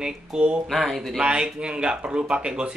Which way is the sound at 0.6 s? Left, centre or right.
Centre.